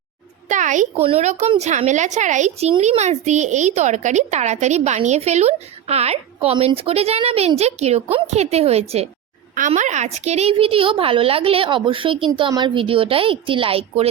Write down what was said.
তাই কোনো রকম ঝামেলা ছাড়াই চিংড়ি মাছ দিয়ে এই তরকারি তাড়াতাড়ি বানিয়ে ফেলুন আর কমেন্টস করে জানাবেন যে কীরকম খেতে হয়েছে। আমার আজকের এই ভিডিও ভালো লাগলে অবশ্যই কিন্তু আমার ভিডিওটায় একটি লাইক করে।